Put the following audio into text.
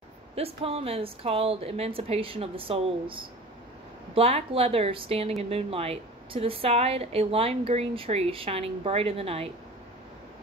This poem is called Emancipation of the Souls. Black leather standing in moonlight. To the side, a lime green tree shining bright in the night.